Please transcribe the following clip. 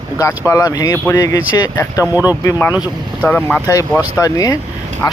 গাছপালা ভেঙে পড়ে গেছে। একটা মুরব্বী মানুষ তারা মাথায় বস্তা নিয়ে।